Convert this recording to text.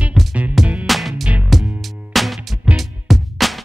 (no speech)